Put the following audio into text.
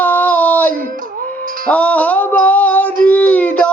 আমার।